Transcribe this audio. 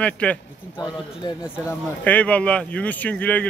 Selametle. Bütün takipçilerine selamlar. Eyvallah. Yunus'cum güle güle.